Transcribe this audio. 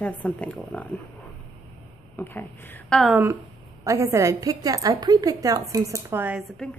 I have something going on. Okay. Like I said, I pre-picked out some supplies. I've been